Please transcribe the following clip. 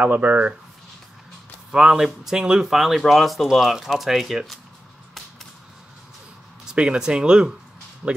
Caliber. Finally, Ting Lu finally brought us the luck. I'll take it. Speaking of Ting Lu, look